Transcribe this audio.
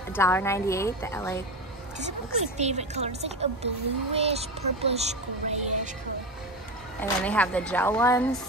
$1.98, the LA. This is my favorite color. It's like a bluish, purplish, grayish color. And then they have the gel ones.